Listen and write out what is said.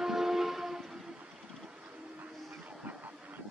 (no speech)